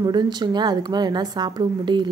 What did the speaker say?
முடிஞ்சுங்க. அதுக்கு மேலே என்னால் சாப்பிட முடியல.